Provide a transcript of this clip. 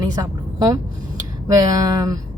சாப்பிடுவோம்.